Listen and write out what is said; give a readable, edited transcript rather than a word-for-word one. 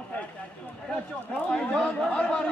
بھائی جان، ہر باری۔